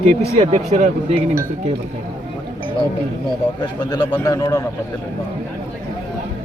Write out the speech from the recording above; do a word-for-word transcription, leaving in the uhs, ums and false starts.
K P C ಅಧ್ಯಕ್ಷರ ಹುದ್ದೆಗೆ ನಿಮ್ಮ ಹೆಸರು ಕೇಳಿ ಬರ್ತಾ ಇದೆ. ಇನ್ನೂ ಅದು ಅವಕಾಶ ಬಂದಿಲ್ಲ, ಬಂದಾಗ ನೋಡೋಣ. ಬಂದಿಲ್ಲ ಇನ್ನೂ.